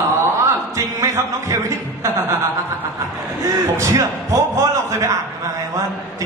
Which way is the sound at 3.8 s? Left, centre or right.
Right.